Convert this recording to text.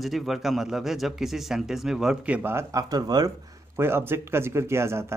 Verb का मतलब है जब किसी सेंटेंस में वर्ब के बाद आफ्टर वर्ब कोई ऑब्जेक्ट का जिक्र किया जाता।